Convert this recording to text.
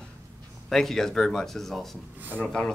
Thank you guys very much. This is awesome. I don't know.